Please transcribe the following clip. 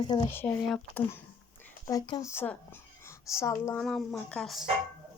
Arkadaşlar, yaptım. Bakın, sallanan makas.